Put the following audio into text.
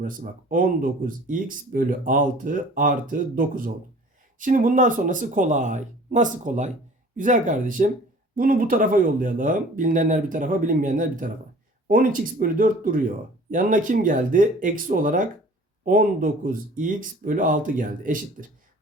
Burası bak. 19x bölü 6 artı 9 oldu. Şimdi bundan sonrası kolay. Nasıl kolay? Güzel kardeşim. Bunu bu tarafa yollayalım. Bilinenler bir tarafa, bilinmeyenler bir tarafa. 13x bölü 4 duruyor. Yanına kim geldi? Eksi olarak 19x bölü 6 geldi. Eşittir.